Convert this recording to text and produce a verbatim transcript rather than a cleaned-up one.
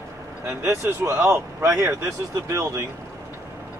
And this is what, oh, right here, this is the building.